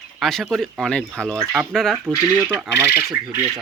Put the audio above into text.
আশা করি অনেক ভালো আছেন। আপনারা প্রতিনিয়ত আমার কাছে ভিডিও।